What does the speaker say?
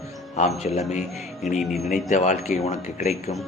ஆம் செல்லமே, இனி நீ நினைத்த வாழ்க்கை உனக்கு கிடைக்கும்.